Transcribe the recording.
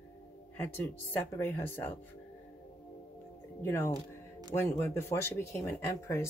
Had to separate herself. You know, when before she became an empress,